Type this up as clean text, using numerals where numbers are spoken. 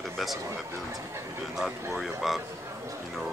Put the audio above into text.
The best of my ability, not worry about, you know,